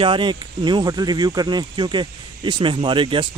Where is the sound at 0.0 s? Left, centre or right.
Right.